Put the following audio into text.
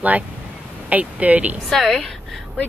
Like 8:30. So we